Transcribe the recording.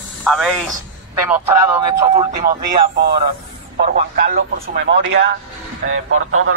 Habéis demostrado en estos últimos días por Juan Carlos, por su memoria, por todo.